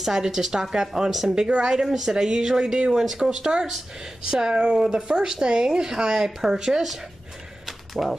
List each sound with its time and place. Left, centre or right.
0.0 s speech: centre
1.3 s speech: centre
7.6 s a sound: centre